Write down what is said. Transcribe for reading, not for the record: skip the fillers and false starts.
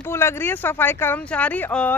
लग रही है सफाई कर्मचारी। और।